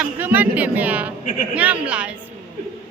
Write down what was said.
คือมันเด้แม่ งามหลายสู